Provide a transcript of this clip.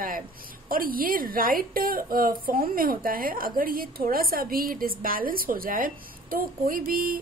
है और ये राइट फॉर्म में होता है। अगर ये थोड़ा सा भी डिसबैलेंस हो जाए तो कोई भी